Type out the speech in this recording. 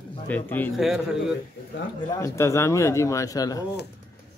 بہترین۔ خیر خیریت۔ انتظامیہ جی ماشاءاللہ۔